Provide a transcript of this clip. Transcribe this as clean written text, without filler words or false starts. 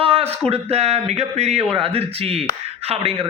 Pass கொடுத்த மிகப்பெரிய ஒரு அதிர்ச்சி அப்படிங்கிறது.